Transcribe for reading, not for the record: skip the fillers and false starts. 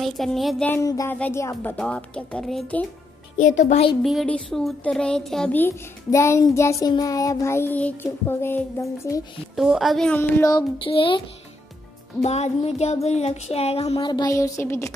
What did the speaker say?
करनी है। Then दादाजी आप बताओ आप क्या कर रहे थे? ये तो भाई बीड़ी सूत रहे थे अभी। Then जैसे मैं आया भाई ये चुप हो गए एकदम से। तो अभी हम लोग जो है बाद में जब लक्ष्य आएगा हमारे भाई उसे भी दिखा।